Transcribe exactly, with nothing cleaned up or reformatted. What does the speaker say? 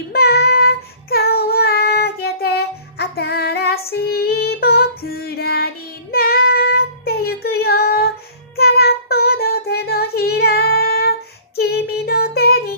今顔を上げて新しい僕らになってゆくよ。空っぽの手のひら、君の手に。